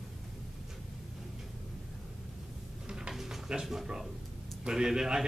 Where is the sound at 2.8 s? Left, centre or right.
Centre.